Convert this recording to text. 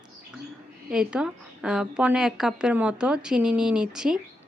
এই তো 0.75 কাপের মতো চিনি নিয়ে নিচ্ছি।